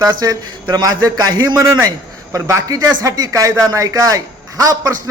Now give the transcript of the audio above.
असेल तर माझं काही म्हणणं नाही, पण बाकीच्यासाठी कायदा नाही काय, हा प्रश्न.